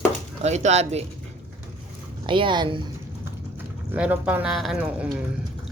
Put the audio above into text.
O, ito, Abi. Ayan. Meron pang na ano.